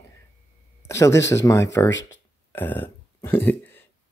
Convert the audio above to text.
So this is my first